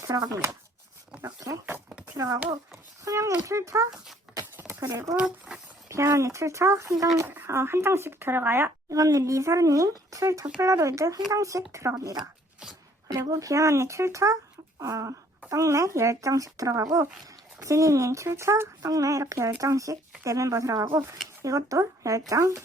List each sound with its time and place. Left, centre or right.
0.1 s speech: right
4.3 s a sound: centre
4.8 s speech: right
5.1 s speech: centre
5.9 s speech: right
8.9 s speech: right